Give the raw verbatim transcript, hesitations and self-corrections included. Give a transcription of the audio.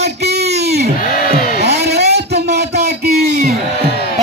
की, भारत माता की।